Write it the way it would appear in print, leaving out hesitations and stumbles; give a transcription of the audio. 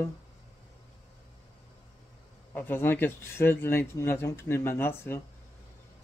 En faisant qu'est-ce que tu fais de l'intimidation puis des menaces, là.